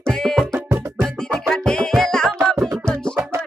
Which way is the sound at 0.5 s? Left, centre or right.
Right.